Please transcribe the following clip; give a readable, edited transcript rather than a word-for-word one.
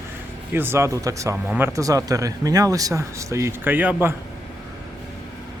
І ззаду так само. Амортизатори мінялися, стоїть каяба.